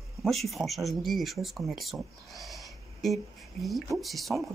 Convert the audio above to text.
Moi, je suis franche, hein, je vous dis les choses comme elles sont. Et puis, oh, c'est sombre.